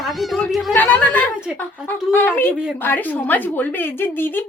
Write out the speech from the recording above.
আগে তোর বিয়ে হয়। না না না না, হয়েছে। আর তুই আগে বিয়ে কর, আরে সমাজ বলবে যে দিদি।